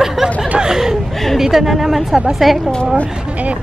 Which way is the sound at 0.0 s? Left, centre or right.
Centre.